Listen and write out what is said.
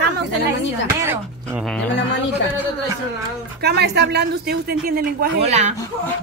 Cama, usted traicionero. Dame la manita. Cama, está hablando usted, usted entiende el lenguaje. Hola.